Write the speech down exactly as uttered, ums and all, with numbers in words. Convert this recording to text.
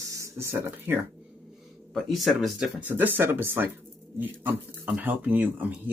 This setup here. But each setup is different. So this setup is like, I'm, I'm helping you, I'm healing.